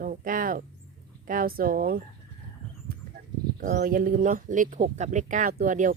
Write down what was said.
29 92 ก็อย่าลืมเนาะเลข6กับเลข9ตัวเดียว